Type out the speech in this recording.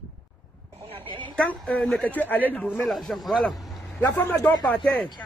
Quand Neketu allait lui donner l'argent, voilà. La femme là dort par terre.